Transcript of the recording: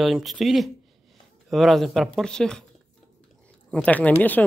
Делаем 4 в разных пропорциях. Вот так намешиваем.